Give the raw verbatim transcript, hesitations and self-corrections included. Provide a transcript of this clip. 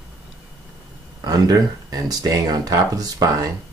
Under and staying on top of the spine.